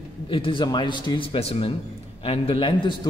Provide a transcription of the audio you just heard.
It is a mild steel specimen and the length is